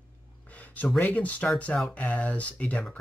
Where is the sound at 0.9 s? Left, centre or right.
Centre.